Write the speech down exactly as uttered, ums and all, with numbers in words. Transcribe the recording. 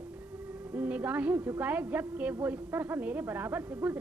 निगाहें झुकाए जबकि वो इस तरह मेरे बराबर से गुजरे।